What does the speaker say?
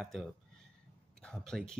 Have to play.